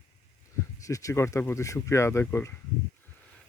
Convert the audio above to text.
সৃষ্টিকর্তার প্রতি শুকরিয়া আদায় কর।